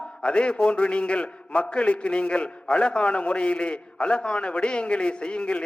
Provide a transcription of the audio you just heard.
அதே போன்று நீங்கள் மக்களுக்கு நீங்கள் அழகான முறையிலே அழகான விடயங்களை செய்யுங்கள்.